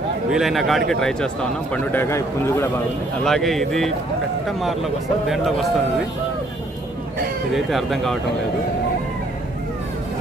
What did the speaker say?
వీలైన కాడికి ట్రై చేస్తా ఉన్నాం. పండు డేగ ఈ పుంజు కూడా బాగుంది. అలాగే ఇది పెట్టమార్లోకి వస్తుంది, దేంట్లోకి వస్తుంది ఇదైతే అర్థం కావటం లేదు.